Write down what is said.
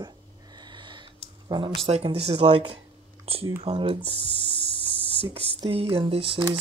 If I'm not mistaken, this is like 260 and this is